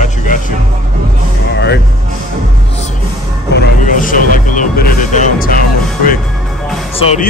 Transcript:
Got you, got you. All right. So, hold on, we're gonna show like a little bit of the downtown real quick. So these